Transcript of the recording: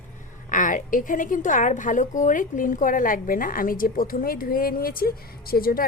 আর এখানে কিন্তু আর ভালো করে ক্লিন করা লাগবে না, আমি যে প্রথমেই ধুয়ে নিয়েছি সেজন্য।